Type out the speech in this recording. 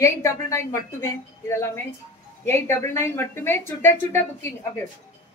899 மட்டுமே. இதெல்லாமே 899 மட்டுமே. சுட்ட சுட்ட புக்கிங். அப்படி.